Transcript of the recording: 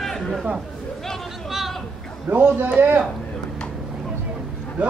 Le 11 derrière. Le